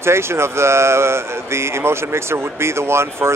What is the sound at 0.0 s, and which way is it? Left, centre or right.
Speech, right.